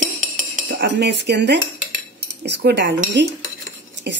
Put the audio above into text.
तो अब मैं इसके अंदर इसको डालूंगी इस।